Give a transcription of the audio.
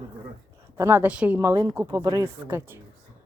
Та треба ще й малинку побризкати.